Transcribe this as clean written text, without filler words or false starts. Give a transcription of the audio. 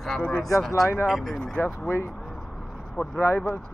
So they just line up and just wait for drivers.